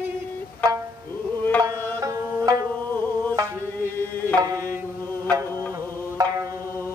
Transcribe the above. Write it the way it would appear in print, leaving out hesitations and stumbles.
親のよしごと。